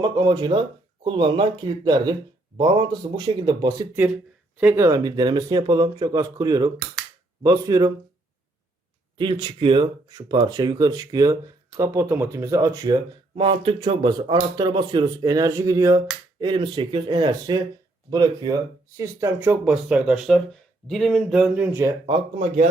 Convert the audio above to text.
Amacıyla kullanılan kilitlerdir. Bağlantısı bu şekilde basittir. Tekrardan bir denemesini yapalım. Çok az kırıyorum. Basıyorum. Dil çıkıyor. Şu parça yukarı çıkıyor. Kapı otomatiğimizi açıyor. Mantık çok basit. Anahtara basıyoruz. Enerji gidiyor. Elimizi çekiyoruz. Enerjisi bırakıyor. Sistem çok basit arkadaşlar. Dilimin döndüğünce aklıma gel.